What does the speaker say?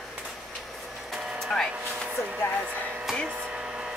Alright, so you guys, this